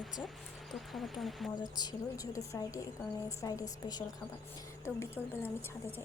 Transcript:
তো খাবারটা অনেক মজার ছিল, যেহেতু ফ্রাইডে, এই কারণে ফ্রাইডে স্পেশাল খাবার। তো বিকেলবেলা আমি ছাদে যাই।